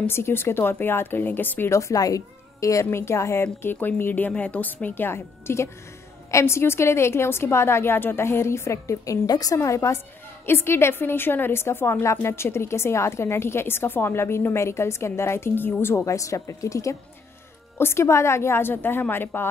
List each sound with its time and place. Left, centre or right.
0.0 s speech: left
1.7 s speech: left
2.9 s a woman's voice: left
3.6 s speech: left
4.8 s a woman's voice: left
10.4 s a woman's voice: left
16.1 s a woman's voice: left
17.7 s speech: left